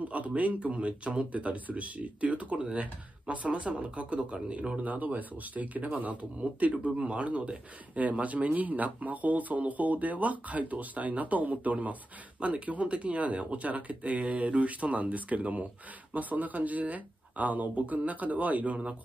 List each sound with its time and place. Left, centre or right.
0.1 s speech: right